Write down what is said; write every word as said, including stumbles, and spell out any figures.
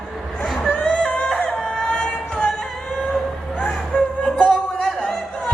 กลัวแล้ว มึงกลัวกูงั้นเหรอ